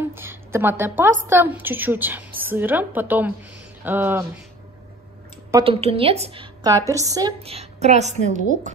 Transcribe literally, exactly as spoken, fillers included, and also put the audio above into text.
Томатная паста, чуть-чуть сыра, потом, э, потом тунец, каперсы, красный лук.